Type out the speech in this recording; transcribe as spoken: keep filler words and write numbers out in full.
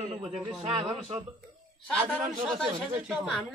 साधारण साधारण सदस्य चाहिँ त हामी।